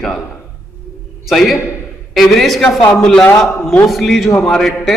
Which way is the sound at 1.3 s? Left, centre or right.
Centre.